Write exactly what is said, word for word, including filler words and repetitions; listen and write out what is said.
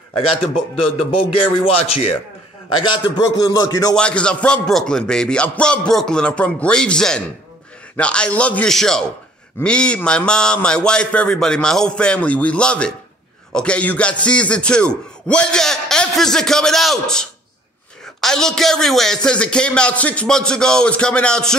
I got the, the, the Bulgari watch here. I got the Brooklyn look. You know why? Because I'm from Brooklyn, baby. I'm from Brooklyn. I'm from Gravesend. Now, I love your show. Me, my mom, my wife, everybody, my whole family, we love it. Okay, you got season two. When the F is it coming out? I look everywhere. It says it came out six months ago. It's coming out soon.